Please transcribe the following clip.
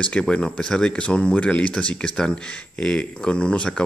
Es que, bueno, a pesar de que son muy realistas y que están con unos acabados